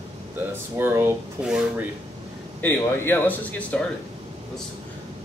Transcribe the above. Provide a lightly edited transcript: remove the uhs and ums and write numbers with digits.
The swirl pour where you, anyway, yeah, let's just get started. Let's.